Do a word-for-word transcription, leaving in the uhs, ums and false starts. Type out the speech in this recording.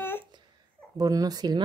Burnunu silme.